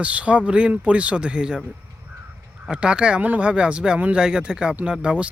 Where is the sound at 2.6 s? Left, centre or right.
Centre.